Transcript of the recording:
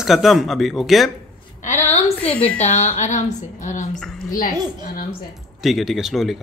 खत्म अभी, ओके? आराम से बेटा, आराम से, आराम से, रिलैक्स, आराम से। ठीक है, ठीक है, स्लोली।